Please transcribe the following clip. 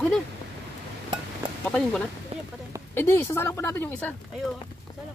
Okay na. Patayin ko na. Ayan, patay. Eh di, sasalang pa natin yung isa. Ayo.